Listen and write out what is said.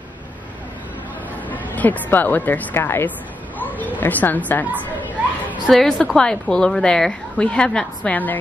Kicks butt with their skies, their sunsets. So there's the quiet pool over there. We have not swam there.